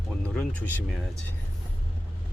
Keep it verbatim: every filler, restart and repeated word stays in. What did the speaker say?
오늘은 조심해야지.